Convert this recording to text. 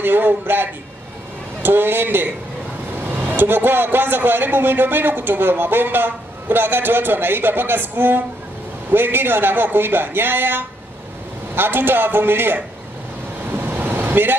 Huo mradi tuilinde. Tumekuwa wa kwanza kuharibu miundombinu, kutoboa mabomba. Kuna wakati watu wanaiba mpaka skru, wengine wanaamua kuiba nyaya. Hatutawavumilia.